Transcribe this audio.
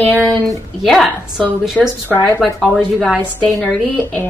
And yeah, so be sure to subscribe. Like always, you guys, stay nerdy, and